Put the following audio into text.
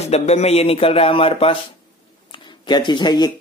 इस डब्बे में ये निकल रहा है हमारे पास क्या चीज है, ये।